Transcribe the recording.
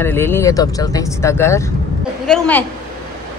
मैंने ले ली है, तो अब चलते हैं सीधा घर। इधर हूँ मैं।